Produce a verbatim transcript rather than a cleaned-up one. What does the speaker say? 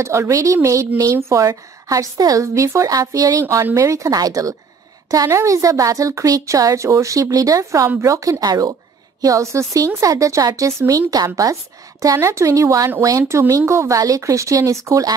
Already made name for herself before appearing on American Idol. Tanner is a Battle Creek Church worship leader from Broken Arrow. He also sings at the church's main campus. Tanner, twenty-one, went to Mingo Valley Christian School.